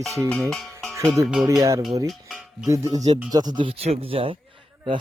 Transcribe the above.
কিছুই নেই, শুধু বড়ি আর বড়ি। যতদূর চোখ যায়।